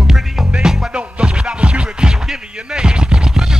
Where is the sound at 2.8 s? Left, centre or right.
Centre.